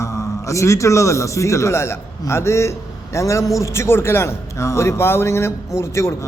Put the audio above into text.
Sweet ഉള്ളതല്ല, sweet അല്ല. സ്വീറ്റുള്ളതല്ല, അത് ഞങ്ങൾ മുറിച്ച് കൊടുക്കലാണ്. ഒരു പാവിനിങ്ങനെ മുറിച്ച് കൊടുക്കും.